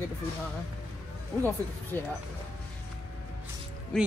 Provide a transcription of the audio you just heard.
Get the futon. We gonna figure some shit out. We